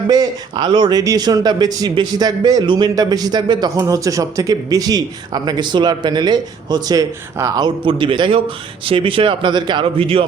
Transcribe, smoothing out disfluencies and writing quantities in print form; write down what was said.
আলোর রেডিয়েশনটা বেশি বেশি থাকবে, লুমেনটা বেশি থাকবে, তখন হচ্ছে সবথেকে বেশি আপনাকে সোলার প্যানেলে হচ্ছে আউটপুট দিবে। যাই হোক, সে বিষয়ে আপনাদেরকে আরও ভিডিও।